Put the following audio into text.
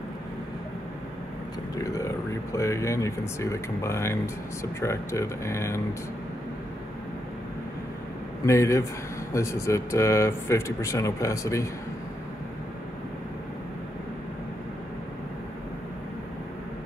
You can do the replay again. You can see the combined, subtracted, and native. This is at 50% opacity.